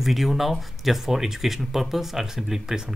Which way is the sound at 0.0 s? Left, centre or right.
Centre.